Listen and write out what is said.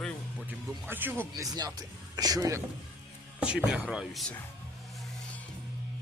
Потім думаю, а чого б не зняти? Чим я граюся?